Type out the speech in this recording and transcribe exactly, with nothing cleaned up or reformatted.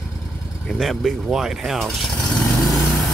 In that big white house.